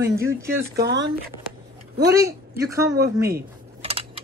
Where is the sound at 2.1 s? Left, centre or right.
Centre.